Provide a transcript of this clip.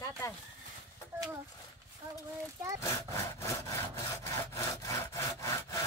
Tata.